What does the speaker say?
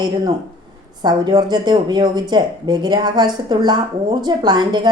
ആയിരുന്നു. സൗരോർജത്തെ ഉപയോഗിച്ച് ബഹിരാകാശത്തുള്ള ഊർജ പ്ലാന്റുകൾ.